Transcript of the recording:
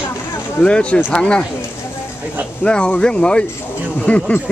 Lê Sĩ Thắng nè, là hội viên mới.